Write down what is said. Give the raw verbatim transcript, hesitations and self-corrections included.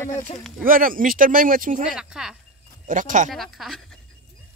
You are Mister Mai muachim Rakha. Rakha. Rakha.